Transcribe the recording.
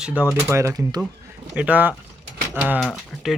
মুর্শিদাবাদি পায়রা কিন্তু এটা।